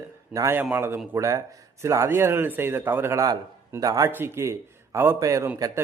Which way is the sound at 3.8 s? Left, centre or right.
Right.